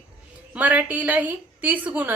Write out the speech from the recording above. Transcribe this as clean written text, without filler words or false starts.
मराठीलाही 30 गुण.